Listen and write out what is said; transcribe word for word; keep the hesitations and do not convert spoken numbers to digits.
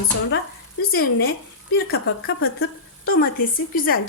Sonra üzerine bir kapak kapatıp domatesi güzelce